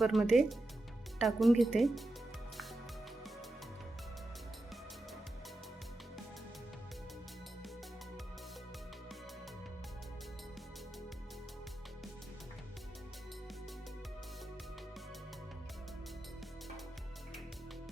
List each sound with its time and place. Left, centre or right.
0.0 s speech: centre